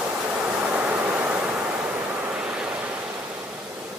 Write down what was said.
(no speech)